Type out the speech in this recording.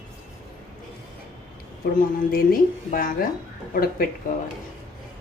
ఇప్పుడు మనం దీన్ని బాగా ఉడకపెట్టుకోవాలి.